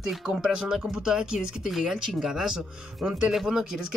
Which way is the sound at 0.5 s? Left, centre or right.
Centre.